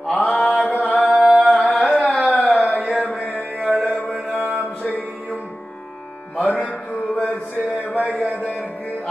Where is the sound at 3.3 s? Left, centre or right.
Right.